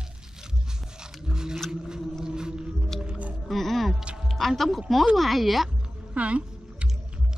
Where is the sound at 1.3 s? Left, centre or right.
Centre.